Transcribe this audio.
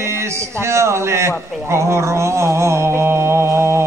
Листя le goro.